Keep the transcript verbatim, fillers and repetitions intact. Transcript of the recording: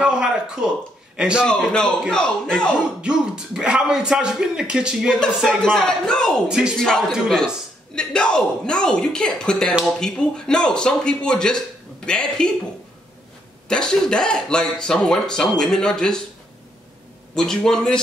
Know how to cook. And she been No, no, cooking, no, no. And you, you, how many times you been in the kitchen? You ain't gonna say, Mom, that? No, teach me how to do about? this. No, no, you can't put that on people. No, some people are just bad people. That's just that. Like some women, some women are just. Would you want me to